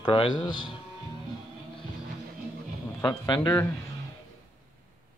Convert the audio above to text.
Prizes. Front fender.